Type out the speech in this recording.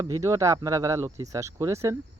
ভিডিওটা আপনারা যারা লতি চাষ করেছেন।